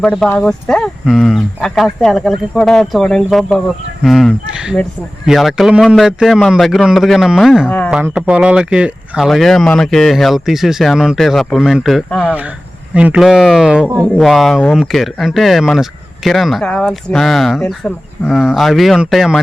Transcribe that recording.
దిగుబడి బాగా వస్తే కాస్త ఎలకలకి కూడా చూడండి బాబు బాబు మెడిసిన్. ఎలకల మందు అయితే మన దగ్గర ఉండదు కానమ్మా, పంట పొలాలకి అలాగే మనకి హెల్త్ ఇష్యూస్ ఏమైనా ఉంటే సప్లిమెంట్, ఇంట్లో హోమ్ కేర్ అంటే మన కిరాణా కావాల్సిన తెలుసమ్మా. అవి ఉంటాయమ్మా.